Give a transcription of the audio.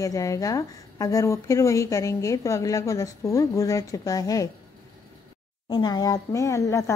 जाएगा। अगर वो फिर वही करेंगे तो अगला को दस्तूर गुजर चुका है। इन आयात में अल्लाह।